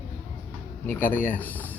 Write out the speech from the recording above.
Ni Carias.